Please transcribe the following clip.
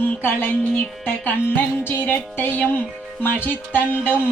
കളഞ്ഞിട്ട Kannan ചിരട്ടയും മഷിത്തണ്ടും.